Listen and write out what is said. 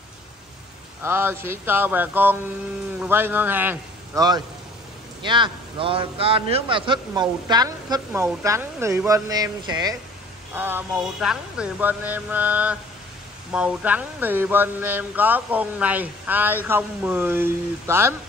Sẽ cho bà con vay ngân hàng rồi nha. Rồi nếu mà thích màu trắng, thì bên em sẽ màu trắng thì bên em có con này 2018.